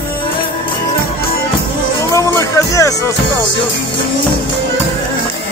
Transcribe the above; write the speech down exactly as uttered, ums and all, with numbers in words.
Ну, хозяйство стал.